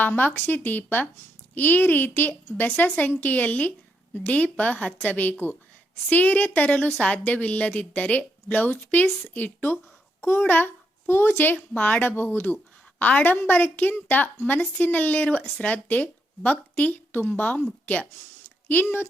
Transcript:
ಕಾಮಾಕ್ಷಿ ದೀಪ ಈ ರೀತಿ ಬೆಸ ಸಂಖ್ಯೆಯಲ್ಲಿ ದೀಪ ಹಚ್ಚಬೇಕು. ಸೀರೆ ತರಲು ಸಾಧ್ಯವಿಲ್ಲದಿದ್ದರೆ ಬ್ಲೌಸ್ ಪೀಸ್ ಇಟ್ಟು ಕೂಡ ಪೂಜೆ ಮಾಡಬಹುದು. ಆಡಂಬರಕ್ಕಿಂತ ಮನಸ್ಸಿನಲ್ಲಿರುವ ಶ್ರದ್ಧೆ, ಭಕ್ತಿ ತುಂಬ ಮುಖ್ಯ. ಇನ್ನು.